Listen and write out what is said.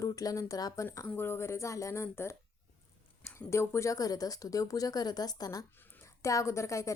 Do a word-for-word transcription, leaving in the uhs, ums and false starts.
उठल्यानंतर आपण आंघोळ वगैरे झाल्यानंतर देवपूजा करत असतो. देवपूजा करत असताना त्या अगोदर काय करायचं?